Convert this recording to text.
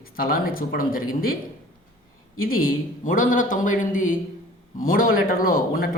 స్థలాన్ని చూపడం జరిగింది. ఇది 398 మూడవ లెటర్లో ఉన్నటువంటి.